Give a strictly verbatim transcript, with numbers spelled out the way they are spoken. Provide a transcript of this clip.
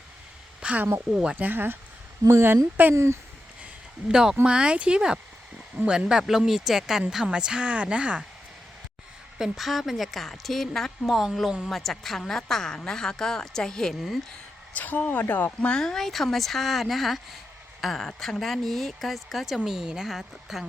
พามาอวดนะคะ เหมือนเป็น ดอกไม้ที่แบบเหมือนแบบเรามีแจกันธรรมชาตินะคะ เป็นภาพบรรยากาศที่นัดมองลงมาจากทางหน้าต่างนะคะ ก็จะเห็น ช่อดอกไม้ธรรมชาตินะคะ ทางด้านนี้ก็ก็จะมีนะคะทาง